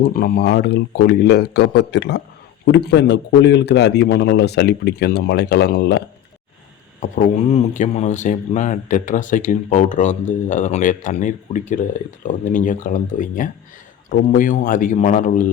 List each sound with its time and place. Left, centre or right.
0.0 s a man's voice: left
7.0 s speech: left